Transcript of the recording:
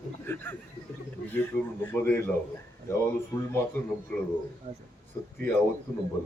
ಬಿಜೆಪಿಯವರು ನಂಬೋದೇ ಇಲ್ಲ ಅವರು. ಯಾವಾಗಲೂ ಸುಳ್ಳು ಮಾತ್ರ ನಂಬ್ಕೊಳ್ಳೋದು ಅವರು, ಸತ್ಯ ಯಾವತ್ತೂ ನಂಬಲ್ಲ.